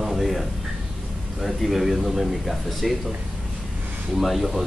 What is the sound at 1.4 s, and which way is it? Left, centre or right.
Speech, centre.